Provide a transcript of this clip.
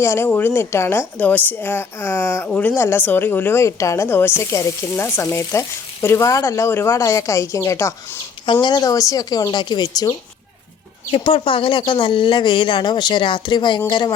ഞാൻ ഉഴുന്നിട്ടാണ് ദോശ, ഉഴുന്നല്ല സോറി, ഉലുവയിട്ടാണ് ദോശയ്ക്ക് അരയ്ക്കുന്ന സമയത്ത്. ഒരുപാടല്ല, ഒരുപാടായാൽ കഴിക്കും കേട്ടോ. അങ്ങനെ ദോശയൊക്കെ ഉണ്ടാക്കി വെച്ചു. ഇപ്പോൾ പകലൊക്കെ നല്ല വെയിലാണ്, പക്ഷേ രാത്രി ഭയങ്കര.